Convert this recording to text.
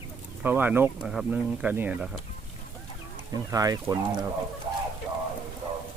เพราะว่านกนะครับนึงกันเนี่ยแหละครับ ยังทายขนนะครับ